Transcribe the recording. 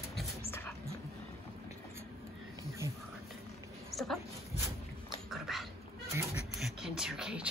Step up. Step up. Go to bed. Get into your cage.